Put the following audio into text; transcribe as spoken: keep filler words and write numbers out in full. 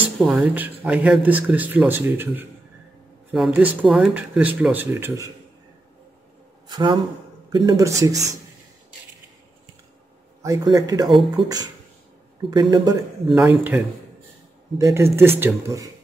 This point I have this crystal oscillator. From this point crystal oscillator. From pin number six I connected output to pin number nine ten, that is this jumper.